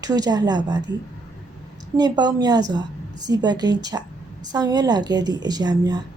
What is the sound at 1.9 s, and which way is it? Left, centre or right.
A woman's voice, centre.